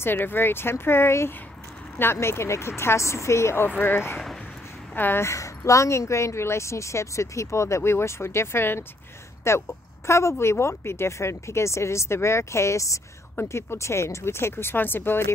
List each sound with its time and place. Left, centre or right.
0.0 s speech: left
5.3 s a woman's voice: left